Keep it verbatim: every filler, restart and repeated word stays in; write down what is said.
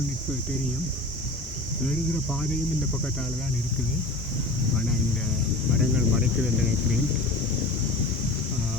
இப்போ தெரியும். ஏறுகிற பாதையும் இந்த பக்கத்தால் தான் இருக்குது. ஆனால் இந்த மரங்கள் மறைக்குது என்று நினைக்கிறேன்.